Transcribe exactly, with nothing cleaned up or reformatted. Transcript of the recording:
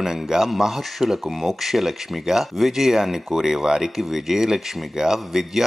గుణంగా, మహర్షులకు మోక్షలక్ష్మిగా, విజయాన్ని కోరే వారికి విజయలక్ష్మిగా, విద్యా.